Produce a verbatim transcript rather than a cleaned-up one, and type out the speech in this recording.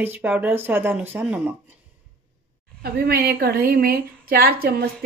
मिर्च पाउडर, स्वादानुसार नमक। अभी मैंने कढ़ाई में चार चम्मच।